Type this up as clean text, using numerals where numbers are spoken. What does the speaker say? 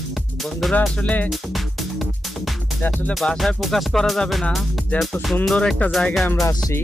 বন্ধুরা, আসলে ভাষায় প্রকাশ করা যাবে না যে এত সুন্দর একটা জায়গায় আমরা আসছি।